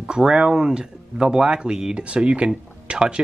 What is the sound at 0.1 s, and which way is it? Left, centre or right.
Speech, centre.